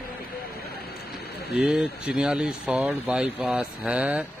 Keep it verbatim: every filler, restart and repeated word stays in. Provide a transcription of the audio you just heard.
ये चिन्यालीसौड़ बाईपास है।